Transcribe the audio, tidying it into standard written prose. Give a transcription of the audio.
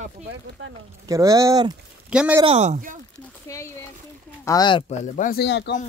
Quiero ver. ¿Quién me graba? Yo no sé, ahí ve aquí. A ver, pues les voy a enseñar cómo.